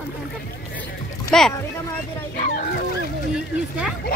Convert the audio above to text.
Ve. ¿Y usted?